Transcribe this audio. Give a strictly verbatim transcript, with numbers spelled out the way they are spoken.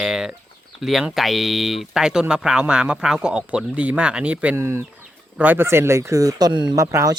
เลี้ยงไก่ใต้ต้นมะพร้าวมามะพร้าวก็ออกผลดีมาก อันนี้เป็น ร้อยเปอร์เซ็นต์เลยคือต้นมะพร้าว